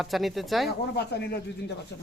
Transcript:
বাচ্চা নিতে চায়? এখনো বাচ্চা নিলে দুই তিনটা বাচ্চা।